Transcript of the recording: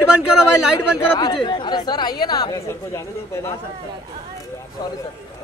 बंद करो भाई, लाइट बंद करो पीछे। अरे सर आइए ना आप। Sorry sir.